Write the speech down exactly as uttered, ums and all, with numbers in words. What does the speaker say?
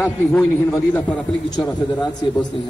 Ratnih vojnih invalida paraplegičara Federacije Bosne i.